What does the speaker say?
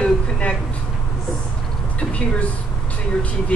Connect computers to your TV.